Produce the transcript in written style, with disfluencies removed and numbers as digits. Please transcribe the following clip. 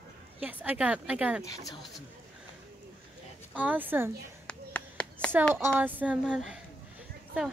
Yes, I got him. I got him. That's awesome. Awesome. So awesome. I'm so